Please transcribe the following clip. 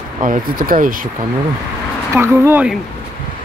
A jel ti to kažeš u kameru? Pa govorim.